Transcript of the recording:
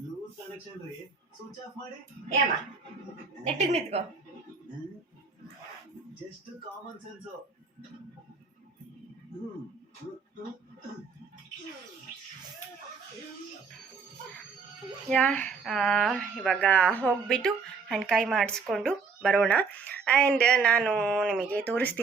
Loose connection ರೀ, switch off ಮಾಡಿ. ಏಮ್ಮ, ನೆಟ್ಟಿಗೆ ನಿಂತ್ಕೋ. Just common sense. ಯಾ, ಇವಾಗ ಹೋಗ್ಬಿಟ್ಟು ಹಣ್ಕಾಯಿ ಮಾಡಿಸ್ಕೊಂಡು ಬರೋಣ. ಆ್ಯಂಡ್ ನಾನು ನಿಮಗೆ ತೋರಿಸ್ತೀನಿ.